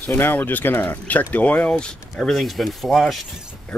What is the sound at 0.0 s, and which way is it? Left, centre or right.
Speech, left.